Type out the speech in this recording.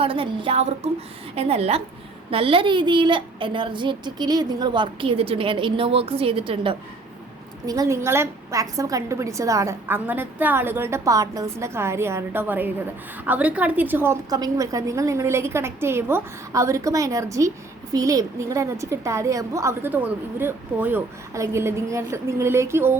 കാണുന്ന എല്ലാവർക്കും എന്നല്ല, നല്ല രീതിയിൽ എനർജറ്റിക്കലി നിങ്ങൾ വർക്ക് ചെയ്തിട്ടുണ്ട്, ഇന്നർ വർക്ക്സ് ചെയ്തിട്ടുണ്ട്, നിങ്ങൾ നിങ്ങളെ മാക്സിമം കണ്ടുപിടിച്ചതാണ്. അങ്ങനത്തെ ആളുകളുടെ പാർട്ട്നേഴ്സിന്റെ കാര്യമാണ് കേട്ടോ പറയുന്നത്. അവർക്കാണ് തിരിച്ച് ഹോം കമ്മിങ് വെക്കാൻ. നിങ്ങൾ നിങ്ങളിലേക്ക് കണക്ട് ചെയ്യുമ്പോൾ അവർക്കും ആ എനർജി ഫീൽ ചെയ്യും. നിങ്ങളുടെ എനർജി കിട്ടാതെ ആകുമ്പോൾ അവർക്ക് തോന്നും ഇവർ പോയോ, അല്ലെങ്കിൽ നിങ്ങളിലേക്ക്.